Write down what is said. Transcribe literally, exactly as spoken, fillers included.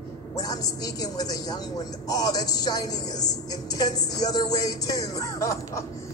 When I'm speaking with a young one, oh, that shining is intense the other way too.